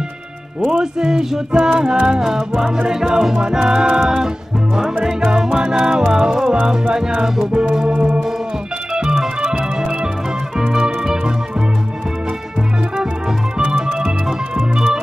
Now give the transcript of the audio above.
Usijutaha wamrenga umwana, wamrenga umwana wao wamfanya bubu.